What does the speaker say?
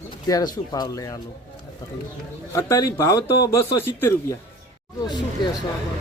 અત્યારે શું ભાવ લે આલુ? અત્યારે ભાવ તો 270 રૂપિયા. તો શું કહેશો?